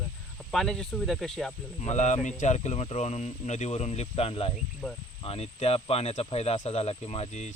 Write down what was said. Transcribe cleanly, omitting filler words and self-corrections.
पाण्याची सुविधा कशी आहे आपल्याला? मला मी 4 किलोमीटरवरून नदीवरून लिफ्ट आणला आहे. आणि त्या पाण्याचा फायदा असा झाला की माझी